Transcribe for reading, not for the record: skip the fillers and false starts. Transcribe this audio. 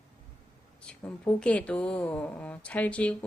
지금 보기에도 찰지고.